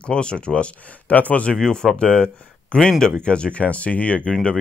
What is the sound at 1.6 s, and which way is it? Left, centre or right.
Speech, centre.